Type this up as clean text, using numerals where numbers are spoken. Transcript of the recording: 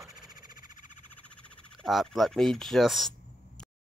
Let me just...